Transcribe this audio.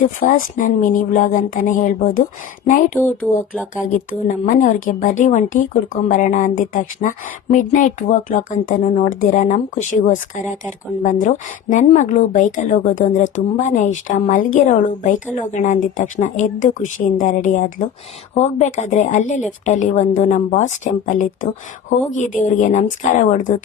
ಇದು ಫಸ್ಟ್ ನನ್ನ mini vlog ಅಂತಲೇ ಹೇಳ್ಬೋದು. ನೈಟು 2 ಓ ಕ್ಲಾಕ್ ಆಗಿತ್ತು. ನಮ್ಮನೆಯವ್ರಿಗೆ ಬರ್ರಿ ಒಂದು ಟೀ ಕುಡ್ಕೊಂಬರೋಣ ಅಂದಿದ ತಕ್ಷಣ ಮಿಡ್ ನೈಟ್ 2 ಓ ಕ್ಲಾಕ್ ಅಂತಲೂ ನೋಡ್ದಿರ ನಮ್ಮ ಖುಷಿಗೋಸ್ಕರ ಕರ್ಕೊಂಡು ಬಂದರು. ನನ್ನ ಮಗಳು ಬೈಕಲ್ಲಿ ಹೋಗೋದು ಅಂದರೆ ತುಂಬಾ ಇಷ್ಟ. ಮಲಗಿರೋಳು ಬೈಕಲ್ಲಿ ಹೋಗೋಣ ಅಂದಿದ ತಕ್ಷಣ ಎದ್ದು ಖುಷಿಯಿಂದ ರೆಡಿ ಆದ್ಲು. ಹೋಗಬೇಕಾದ್ರೆ ಅಲ್ಲೇ ಲೆಫ್ಟಲ್ಲಿ ಒಂದು ನಮ್ಮ ಬಾಸ್ ಟೆಂಪಲ್ ಇತ್ತು. ಹೋಗಿ ದೇವ್ರಿಗೆ ನಮಸ್ಕಾರ ಹೊಡೆದು.